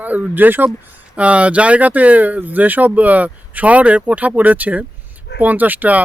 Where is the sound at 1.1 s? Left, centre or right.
Right.